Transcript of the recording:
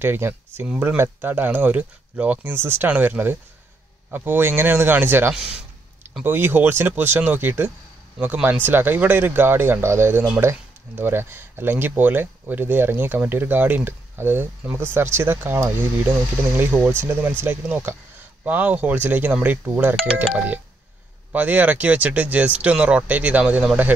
അടിക്കാൻ സിമ്പിൾ മെത്തേഡാണ്, ഒരു ലോക്കിംഗ് സിസ്റ്റമാണ് വരുന്നത്. അപ്പോൾ എങ്ങനെയാണെന്ന് കാണിച്ചു തരാം. അപ്പോൾ ഈ ഹോൾസിന്റെ പൊസിഷൻ നോക്കിയിട്ട് നമുക്ക് മനസ്സിലാക്കാം. ഇവിടെ ഒരു ഗാഡി കണ്ടോ, അതായത് നമ്മുടെ എന്താ പറയുക അല്ലെങ്കിൽ പോലെ ഒരു ഇത് ഇറങ്ങി നിൽക്കാൻ പറ്റിയ ഒരു ഗാഡി ഉണ്ട്. അത് നമുക്ക് സെർച്ച് ചെയ്താൽ കാണാം. ഈ വീഡിയോ നോക്കിയിട്ട് നിങ്ങൾ ഈ ഹോൾസിന്റെ ഇത് മനസ്സിലാക്കിയിട്ട് നോക്കാം. അപ്പോൾ ആ ഹോൾസിലേക്ക് നമ്മുടെ ഈ ടൂൾ ഇറക്കി വെക്കാം. പതിയെ പതിയെ ഇറക്കി വെച്ചിട്ട് ജസ്റ്റ് ഒന്ന് റൊട്ടേറ്റ് ചെയ്താൽ മതി. നമ്മുടെ